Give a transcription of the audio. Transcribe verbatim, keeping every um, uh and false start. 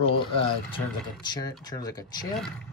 Roll, uh, turns like a cha- turns like a champ.